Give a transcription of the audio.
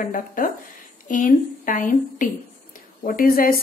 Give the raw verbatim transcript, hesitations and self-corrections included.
Conductor in time t. What is S?